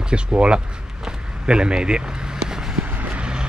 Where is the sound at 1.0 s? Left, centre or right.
Right.